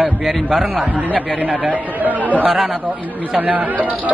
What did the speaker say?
Biarin bareng lah, intinya biarin ada tukaran atau misalnya.